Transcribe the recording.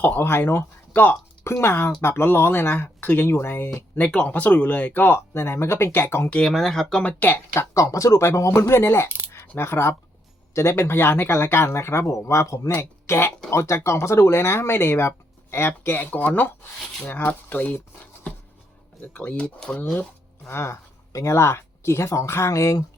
ขออภัยเนาะก็เพิ่งมาแบบร้อนๆเลยนะ คือยังอยู่ในกล่องพัสดุอยู่เลย ก็ไหนๆมันก็เป็นแกะกล่องเกมแล้วนะครับ ก็มาแกะจากกล่องพัสดุไปพร้อมๆเพื่อนๆนี่แหละนะครับ จะได้เป็นพยานให้กันละกันนะครับผมว่าผมเนี่ยแกะออกจากกล่องพัสดุเลยนะ ไม่ได้แบบแอบแกะก่อนเนาะนะครับ กรีด กรีดปึ๊บเป็นไงล่ะกรีดแค่สองข้างเอง